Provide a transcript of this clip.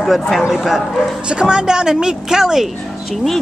Good family pet. So come on down and meet Kelly. She needs